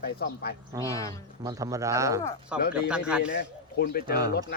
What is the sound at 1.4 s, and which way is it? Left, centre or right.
A man's voice, centre.